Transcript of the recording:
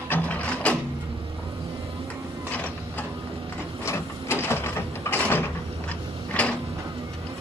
(no speech)